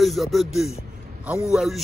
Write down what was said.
Is your birthday and we wish.